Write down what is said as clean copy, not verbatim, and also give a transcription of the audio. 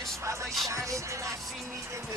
Spotlight shining, and I see me in the